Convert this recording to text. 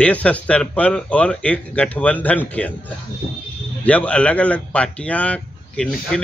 देश स्तर पर और एक गठबंधन के अंदर जब अलग अलग पार्टियां किन किन